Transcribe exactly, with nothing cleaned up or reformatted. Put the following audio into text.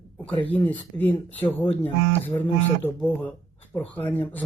Українець, він сьогодні звернувся до Бога з проханням.